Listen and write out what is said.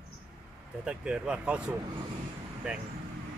แต่ถ้าเกิดว่าเขาสุก แบ่ง